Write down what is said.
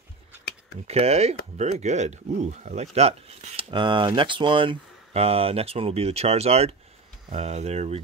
Okay, very good. Ooh, I like that. Next one will be the Charizard. There we